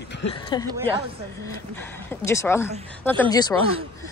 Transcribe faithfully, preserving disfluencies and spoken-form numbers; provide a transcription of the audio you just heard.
Yeah. Juice WRLD. Let them Juice WRLD.